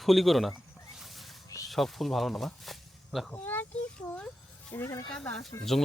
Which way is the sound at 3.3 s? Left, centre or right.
Left.